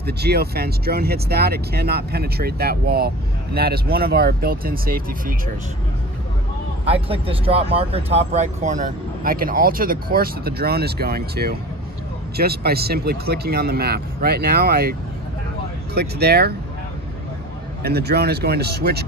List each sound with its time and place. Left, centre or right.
0.0 s speech: right
6.9 s speech: centre
17.8 s speech: right